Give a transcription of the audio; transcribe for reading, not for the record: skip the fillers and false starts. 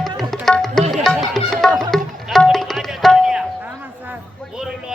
Company Waja தானே? ஆமா sir. ஊருள்ள.